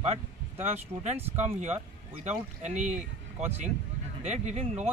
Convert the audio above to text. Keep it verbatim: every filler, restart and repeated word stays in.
But the students come here without any coaching. They didn't know.